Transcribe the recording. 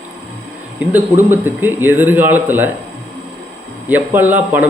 இந்த குடும்பத்துக்கு எதிர்காலத்தில் எப்பெல்லாம் பணம்